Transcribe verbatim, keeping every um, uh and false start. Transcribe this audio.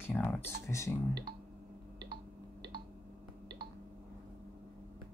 Okay, now it's facing.